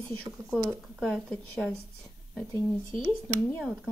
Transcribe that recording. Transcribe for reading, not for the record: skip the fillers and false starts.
Здесь еще какая-то часть этой нити есть, но мне вот